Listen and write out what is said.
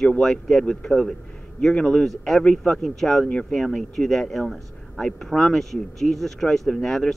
Your wife dead with COVID. You're going to lose every fucking child in your family to that illness. I promise you, Jesus Christ of Nazareth.